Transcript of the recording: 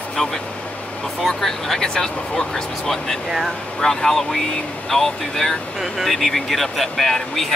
No, but before Christmas, I guess that was before Christmas, wasn't it? Yeah. Around Halloween, all through there. Didn't even get up that bad, and we